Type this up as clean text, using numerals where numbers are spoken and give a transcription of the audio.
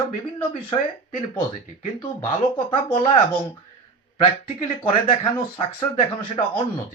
বিভিন্ন বিষয়ে তিনি পজিটিভ, কিন্তু ভালো কথা বলা এবং প্র্যাকটিক্যালি করে দেখানো, সাকসেস দেখানো সেটা অন্য।